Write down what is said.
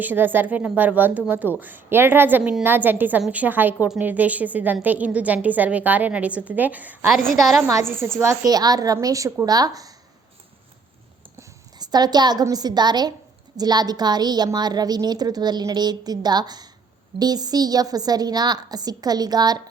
ಪ್ರದೇಶದ survey number 1 ಮತ್ತು 2ರ ಜಮೀನಿನ ಜಂಟಿ ಸಮೀಕ್ಷೆ ಹೈಕೋರ್ಟ್ ನಿರ್ದೇಶಿಸಿದಂತೆ ಇಂದು ಜಂಟಿ ಸರ್ವೆ ಕಾರ್ಯ ನಡೆಸುತ್ತಿದೆ. ಅರ್ಜಿದಾರ ಮಾಜಿ ಸಚಿವ ಕೆಆರ್ ರಮೇಶ್ ಕೂಡ ಸ್ಥಳಕ್ಕೆ ಆಗಮಿಸಿದ್ದಾರೆ. ಜಿಲ್ಲಾಧಿಕಾರಿ ಎಂಆರ್ ರವಿ ನೇತೃತ್ವದಲ್ಲಿ ನಡೆಯುತ್ತಿದ್ದ ಡಿಸಿಎಫ್ ಸರೀನಾ ಸಿಕ್ಕಲಿಗಾರ್.